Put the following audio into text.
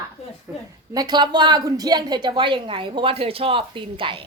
นะครับว่าคุณเที่ยงเธอจะว่ายังไง เพราะว่าเธอชอบตีนไก่